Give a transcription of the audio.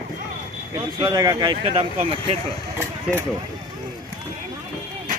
ये दूसरा जगह का, इसका दाम कम है, 600। 600।